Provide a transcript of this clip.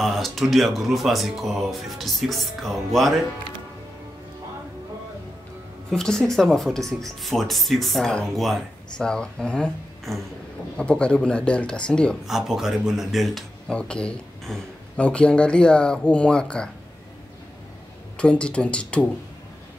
Studio ya Groovers iko 56 Kawangware. 56 ama 46? 46 Kawangware. Sawa. Hapo karibu na Delta, si ndio? Hapo karibu na Delta. Okay. Na ukiangalia huu mwaka 2022.